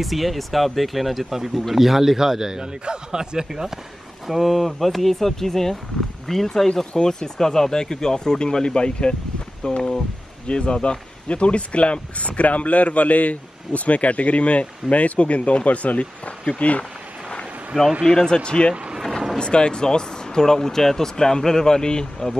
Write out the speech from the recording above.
सी है, इसका आप देख लेना जितना भी गूगल यहाँ लिखा आ जाएगा, यहाँ लिखा आ जाएगा। तो बस ये सब चीज़ें हैं। Wheel size of course इसका ज़्यादा है क्योंकि ऑफ रोडिंग वाली बाइक है, तो ये ज़्यादा, ये थोड़ी स्क्रैम्बलर वाले उसमें कैटेगरी में मैं इसको गिनता हूँ पर्सनली, क्योंकि ग्राउंड क्लियरेंस अच्छी है, इसका एग्जॉस्ट थोड़ा ऊंचा है, तो स्क्रैम्बलर वाली वो।